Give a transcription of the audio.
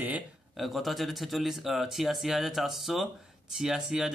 কত হচ্ছে এটা? 46, 86,400, 86।